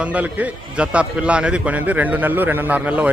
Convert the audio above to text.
వందలకి జత పిల్ల అనేది కొనింది. 2 నెలలు, 2.5 నెలల.